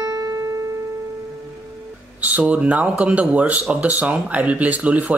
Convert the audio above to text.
So now come the words of the song. I will play slowly for